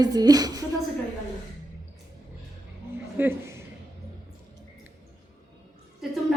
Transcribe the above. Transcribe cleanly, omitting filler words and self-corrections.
ছোট ছোটই ভালো। তো তোমরা।